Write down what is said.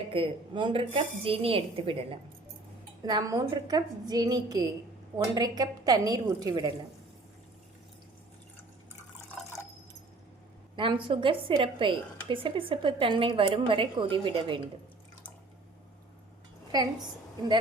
3 cup ஜீனி எடுத்து விடலாம். நாம் 3 கப் ஜீனிக்கு 1.5 கப் தண்ணீர் ஊற்றி விடலாம். நாம் சுகர் சிரப்பை பிசுபிசுப்பு தன்மை வரும் வரை கொதிவிட வேண்டும். ஃப்ரெண்ட்ஸ், இந்த